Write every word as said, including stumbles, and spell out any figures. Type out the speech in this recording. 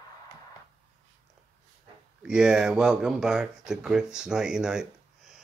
Yeah, welcome back to Griff's Nighty Night.